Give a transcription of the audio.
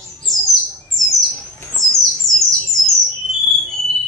(no speech)